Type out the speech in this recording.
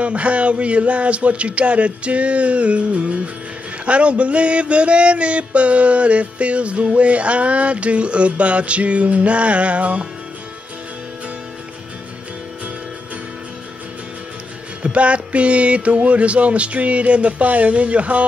Somehow realize what you gotta do. I don't believe that anybody feels the way I do about you now. The backbeat, the word is on the street, and the fire in your heart.